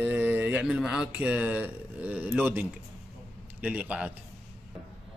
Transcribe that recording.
يعمل معاك loading للايقاعات.